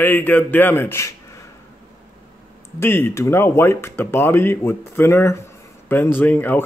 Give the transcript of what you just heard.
May get damaged. D. Do not wipe the body with thinner benzene.